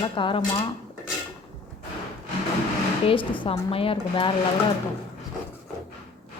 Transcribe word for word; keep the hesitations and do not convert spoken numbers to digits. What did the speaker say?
காரமாக டேஸ்ட்டு செம்மையாக இருக்கும், வேறு லெவலாக இருக்கும்.